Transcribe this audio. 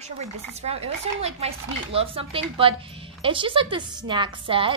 Sure where this is from. It was from like my Sweet Love something, but it's just like the snack set.